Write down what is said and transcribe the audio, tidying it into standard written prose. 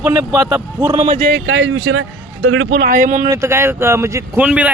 पण आता पूर्ण म्हणजे काय विषय नाही, दगडी पूल आहे म्हणून इथं काय म्हणजे खून बी.